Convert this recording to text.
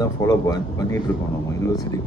தான் ஃபாலோ பண்ணிகிட்ருக்கோம் நம்ம யூனிவர்சிட்டி.